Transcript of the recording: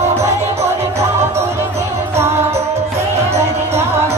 हरि मोर ठाकुर देवता सेवरिया।